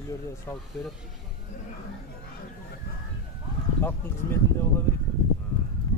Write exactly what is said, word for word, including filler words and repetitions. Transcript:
Үйлерден салып беріп, халықтың қызметінде бола берейік.